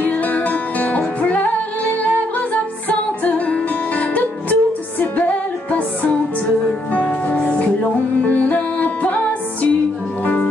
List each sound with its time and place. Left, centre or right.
0.0 s music: left
2.9 s music: left